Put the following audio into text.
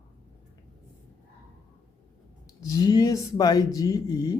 GS by GE.